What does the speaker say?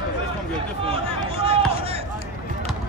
It's gonna be a different one.